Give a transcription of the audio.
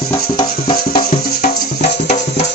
(no speech)